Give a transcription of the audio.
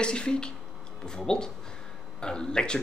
Specifiek, bijvoorbeeld een lecture.